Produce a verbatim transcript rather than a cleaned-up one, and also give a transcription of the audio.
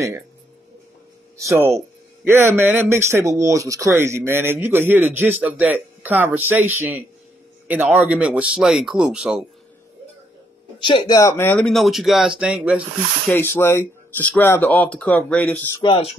There. So, yeah, man, that mixtape awards was crazy, man. If you could hear the gist of that conversation in the argument with Slay and Clue. So, check that out, man. Let me know what you guys think. Rest in peace to Kay Slay. Subscribe to Off the Cuff Radio. Subscribe to